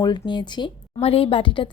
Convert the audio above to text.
Mould নিয়েছি। আমার এই বাটিটাতে।